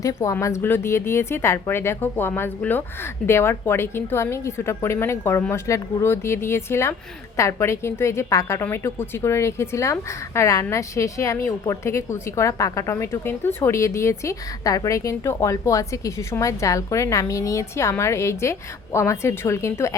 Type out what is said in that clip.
পোয়া মাছগুলো দিয়ে দিয়েছি। তারপরে দেখো পোয়া মাছগুলো দেওয়ার পরে কিন্তু আমি কিছুটা পরিমাণে গরম মশলার গুঁড়ো দিয়ে দিয়েছিলাম। তারপরে কিন্তু এই যে পাকা টমেটো কুচি করে রেখেছিলাম, আর রান্নার শেষে আমি উপর থেকে কুচি করা পাকা টমেটো কিন্তু ছড়িয়ে দিয়েছি। তারপরে কিন্তু অল্প আছে কিছু সময় জাল করে নামিয়ে নিয়েছি। আমার এই যে পোয়া মাছের ঝোল কিন্তু।